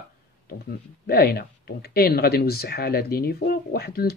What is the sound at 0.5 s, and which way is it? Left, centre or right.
Speech, left.